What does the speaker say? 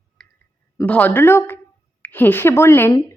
ভদ্রলোক হেসে বললেন,